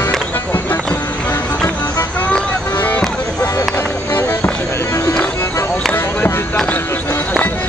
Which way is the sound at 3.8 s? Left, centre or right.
Left.